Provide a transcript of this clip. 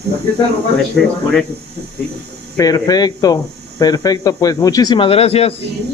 Pues es por eso, ¿sí? Perfecto, perfecto, pues muchísimas gracias.